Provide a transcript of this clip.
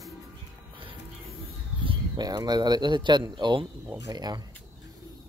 Mẹ hôm nay ra đây ướt hết chân, ốm bố mẹ.